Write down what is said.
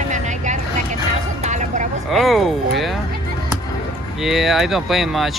And I got like $1,000, but I was Oh, yeah. Yeah, I don't play much.